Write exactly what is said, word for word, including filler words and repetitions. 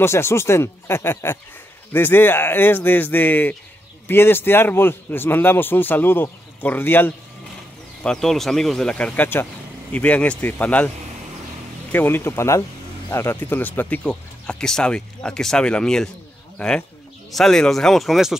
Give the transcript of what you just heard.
No se asusten. Desde, es desde pie de este árbol les mandamos un saludo cordial para todos los amigos de la Carcacha. Y vean este panal. Qué bonito panal. Al ratito les platico a qué sabe, a qué sabe la miel, ¿eh? Sale, los dejamos con estos.